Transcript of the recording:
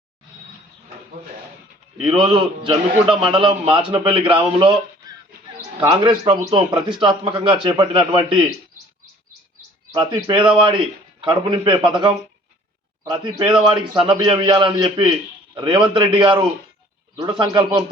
ఈరోజు జమ్మికుంట మండలం మాచనపల్లి గ్రామంలో కాంగ్రెస్ ప్రభుత్వం ప్రతిష్టాత్మకంగా చేపట్టినటువంటి ప్రతి పేదవాడి కడుపు నింపే పథకం, ప్రతి పేదవాడికి సన్నబియ్యం ఇవ్వాలని చెప్పి రేవంత్ రెడ్డి గారు దృఢ సంకల్పంతో.